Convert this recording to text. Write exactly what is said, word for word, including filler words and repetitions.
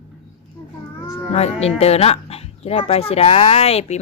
น้อยดินเตอร์เนาะ จะได้ไปสิได้ปี